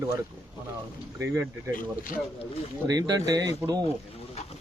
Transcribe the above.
వరకు, మన graveyard dead end వరకు. మరి ఏంటంటే ఇప్పుడు